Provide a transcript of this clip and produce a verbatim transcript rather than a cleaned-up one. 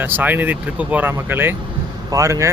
Sainidhi trip போகிற மக்களே பாருங்கள்.